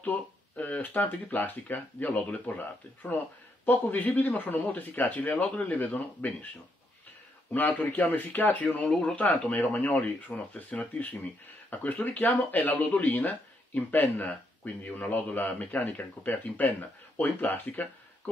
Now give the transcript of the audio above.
Stampi di plastica di allodole posate. Sono poco visibili ma sono molto efficaci, le allodole le vedono benissimo. Un altro richiamo efficace, io non lo uso tanto, ma i romagnoli sono affezionatissimi a questo richiamo, è l'allodolina in penna, quindi una allodola meccanica ricoperta in penna o in plastica,